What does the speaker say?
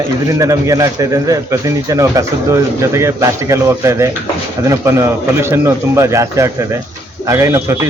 ಇದರಿಂದ ನಮ್ಗೆ ಏನಾಗ್ತಾ ಇದೆ ಅಂದರೆ, ಪ್ರತಿನಿತ್ಯ ನಾವು ಕಸದ್ದು ಜೊತೆಗೆ ಪ್ಲಾಸ್ಟಿಕ್ ಎಲ್ಲ ಹೋಗ್ತಾ ಇದೆ. ಅದನ್ನು ಪೊಲ್ಯೂಷನ್ನು ತುಂಬ ಜಾಸ್ತಿ ಆಗ್ತಾದೆ. ಹಾಗಾಗಿ ನಾವು ಪ್ರತಿ